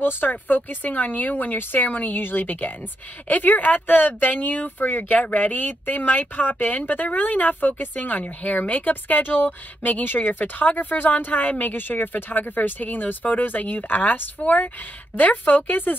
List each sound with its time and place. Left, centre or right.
0.0 s speech: left